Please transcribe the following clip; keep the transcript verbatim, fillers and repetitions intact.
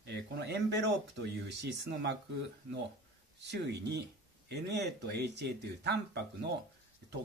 この envelope という脂質の膜の周囲に NA と HA というタンパクの突